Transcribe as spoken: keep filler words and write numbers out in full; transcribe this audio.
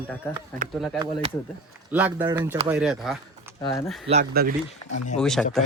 टाका. आणि तुला काय बोलायचं होतं? लाख दगडांच्या पायऱ्या आहेत हा. हा ना. लाख दगडी आणि बघू शकता.